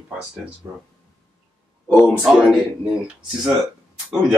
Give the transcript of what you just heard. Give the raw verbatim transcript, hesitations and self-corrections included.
Past tense, bro. Oh, msikiangi. Oh, ni, ni. Sasa huyu.